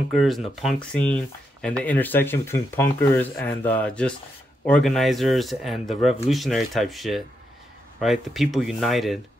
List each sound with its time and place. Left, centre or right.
0.1 s speech: centre